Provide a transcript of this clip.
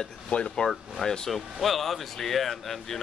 Played a part, I assume. Well, obviously, yeah, and you know.